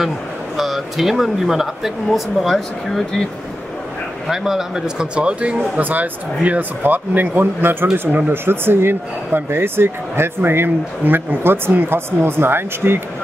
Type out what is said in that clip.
Themen, die man abdecken muss im Bereich Security. Einmal haben wir das Consulting, das heißt, wir supporten den Kunden natürlich und unterstützen ihn. Beim Basic helfen wir ihm mit einem kurzen, kostenlosen Einstieg.